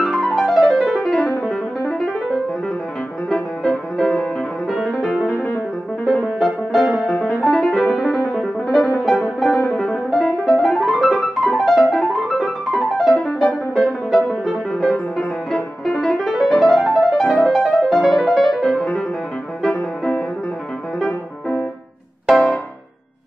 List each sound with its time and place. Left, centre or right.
0.0 s music: centre
3.3 s music: centre
5.3 s music: centre
6.4 s music: centre
19.7 s music: centre
22.2 s music: centre